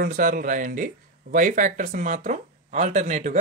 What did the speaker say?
రెండు సార్లు రాయండి, వై ఫ్యాక్టర్స్ని మాత్రం ఆల్టర్నేటివ్గా.